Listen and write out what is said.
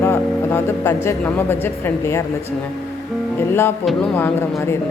அதாவது பட்ஜெட், நம்ம பட்ஜெட் ஃப்ரெண்ட்லியாக இருந்துச்சுங்க. எல்லா பொருளும் வாங்குற மாதிரி இருந்துச்சு.